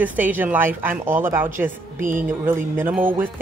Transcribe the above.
This stage in life, I'm all about just being really minimal with